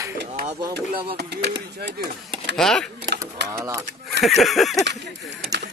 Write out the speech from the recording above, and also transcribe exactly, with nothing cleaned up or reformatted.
हा?